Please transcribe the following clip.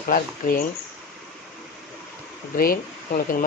Colour green. Green உங்களுக்கு இந்த மாதிரி.